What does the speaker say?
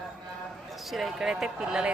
చూసిరా, ఇక్కడైతే పిల్లలు.